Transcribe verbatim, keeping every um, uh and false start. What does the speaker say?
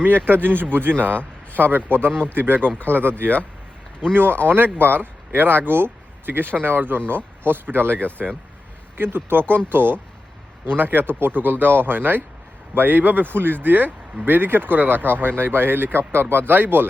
আমি একটা জিনিস বুঝি না, সাবেক প্রধানমন্ত্রী বেগম খালেদা জিয়া উনিও অনেকবার এর আগেও চিকিৎসা নেওয়ার জন্য হসপিটালে গেছেন, কিন্তু তখন তো ওনাকে এত প্রোটোকল দেওয়া হয় নাই বা এইভাবে পুলিশ দিয়ে ব্যারিকেড করে রাখা হয় নাই বা হেলিকপ্টার বা যাই বলে।